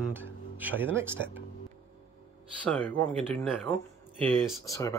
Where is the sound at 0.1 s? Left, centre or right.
Centre.